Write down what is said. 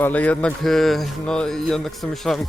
Ale jednak, no, jednak sobie myślałem,